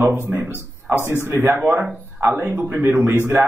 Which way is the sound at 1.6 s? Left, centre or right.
Right.